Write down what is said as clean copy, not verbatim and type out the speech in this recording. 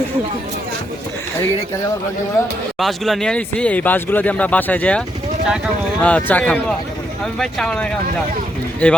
বাসগুলো নিয়ে নিছি, এই বাসগুলো দিয়ে আমরা বাসায় যাই চা খাবো। আমি ভাই চা বানাই খাবো। এই।